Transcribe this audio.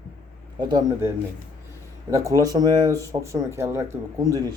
হয়তো আপনি দেন নেই। এটা খোলার সময় সবসময় খেয়াল রাখতে হবে কোন জিনিস।